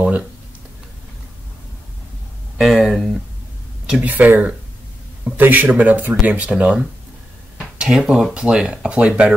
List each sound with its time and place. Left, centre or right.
2.5 s speech: centre
4.0 s speech: right